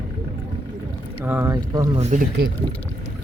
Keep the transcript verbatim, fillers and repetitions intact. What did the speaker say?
ആ, ഇപ്പം അതെടുക്ക്.